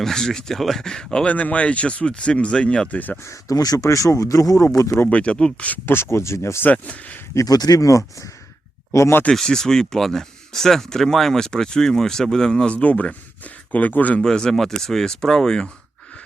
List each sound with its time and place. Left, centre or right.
0.0 s speech: centre
1.3 s speech: left
2.9 s speech: left
3.8 s speech: left
4.8 s speech: left
5.0 s speech: left
5.8 s speech: left
6.7 s speech: left
7.9 s speech: left
8.9 s speech: left
9.3 s speech: centre
12.7 s speech: left
14.2 s speech: centre